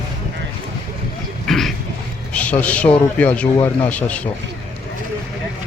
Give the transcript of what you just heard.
600 રૂપિયા જુવારના 600.